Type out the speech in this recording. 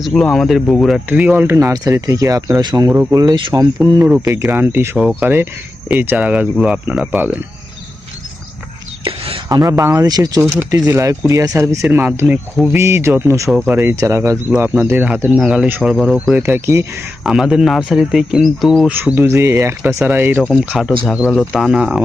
গাছগুলো আমাদের Bogura tree world nursery থেকে আপনারা সংগ্রহ করলে সম্পূর্ণরূপে গ্যারান্টি সহকারে এই চারা গাছগুলো আপনারা পাবেন। আমরা বাংলাদেশের 64 জেলায় কুরিয়ার সার্ভিসের মাধ্যমে খুবই যত্ন সহকারে এই চারা গাছগুলো আপনাদের হাতের নাগালে সরবরাহ করে থাকি। আমাদের নার্সারিতে কিন্তু শুধু যে একটা চারা এইরকম খাটো ঝাঁকড়ালো তা না।